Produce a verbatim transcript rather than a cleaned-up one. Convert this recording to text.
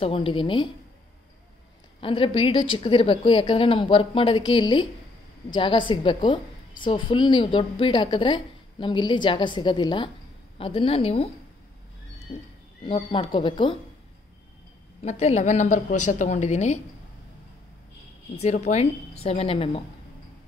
ತೊಗೊಂಡಿದ್ದೀನಿ. ಅಂದರೆ ಬೀಡು ಚಿಕ್ಕದಿರಬೇಕು, ಯಾಕಂದರೆ ನಮ್ಗೆ ವರ್ಕ್ ಮಾಡೋದಕ್ಕೆ ಇಲ್ಲಿ ಜಾಗ ಸಿಗಬೇಕು. ಸೊ ಫುಲ್ ನೀವು ದೊಡ್ಡ ಬೀಡ್ ಹಾಕಿದ್ರೆ ನಮಗಿಲ್ಲಿ ಜಾಗ ಸಿಗೋದಿಲ್ಲ, ಅದನ್ನು ನೀವು ನೋಟ್ ಮಾಡ್ಕೋಬೇಕು. ಮತ್ತು eleven number crochet ತೊಗೊಂಡಿದ್ದೀನಿ, zero point seven M M.